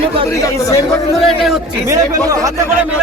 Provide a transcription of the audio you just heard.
দীর্ঘদিন ধরে এটাই হচ্ছে। মেরে ফেললো, হাতে করে।